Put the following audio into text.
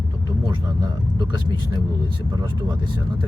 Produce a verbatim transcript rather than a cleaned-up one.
Тобто можна на, до Космічної вулиці перелаштуватися на.